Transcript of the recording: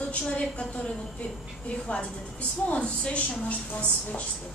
Тот человек, который вот перехватит это письмо, он все еще может вас вычислить.